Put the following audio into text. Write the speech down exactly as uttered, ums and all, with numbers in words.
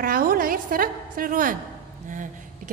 Perahu lahir secara keseluruhan. Nah,